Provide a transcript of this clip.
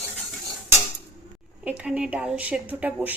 এখানে ডাল সেদ্ধটা বসিয়ে।